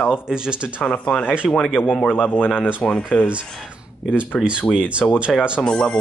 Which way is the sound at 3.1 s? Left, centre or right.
Centre.